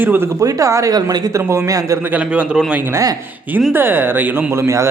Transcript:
20க்கு போயிட்டு 6:15 மணிக்கு திரும்பவுமே அங்கேருந்து கிளம்பி வந்துடும்னு வைங்களேன். இந்த ரயிலும் முழுமையாக